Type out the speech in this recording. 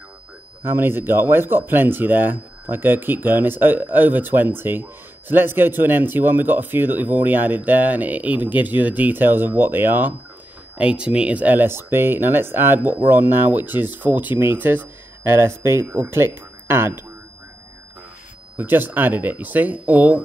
How many's it got? Well, it's got plenty there. If I go keep going, it's over 20. So let's go to an empty one. We've got a few that we've already added there, and it even gives you the details of what they are. 80 meters LSB. Now let's add what we're on now, which is 40 meters LSB. We'll click add. We've just added it, you see? Or